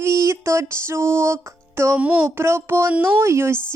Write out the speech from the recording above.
Квіточок. Тому пропоную.